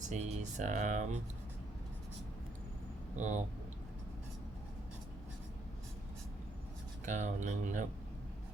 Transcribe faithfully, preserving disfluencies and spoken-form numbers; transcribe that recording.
สี่สาม หก เก้าหนึ่งนะครับ